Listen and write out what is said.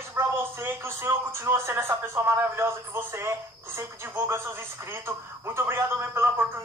Pra você, que o Senhor continua sendo essa pessoa maravilhosa que você é, que sempre divulga seus inscritos. Muito obrigado mesmo pela oportunidade.